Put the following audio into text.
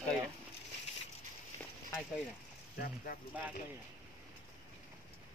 Cây này. Hai cây này. Ba cây này.